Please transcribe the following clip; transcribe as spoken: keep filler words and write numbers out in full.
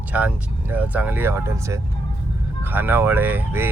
छान अ, चांगली हॉटेल्स आहेत. खानावळ आहे, व्हेज.